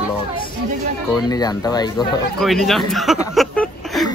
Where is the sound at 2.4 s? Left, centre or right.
Centre.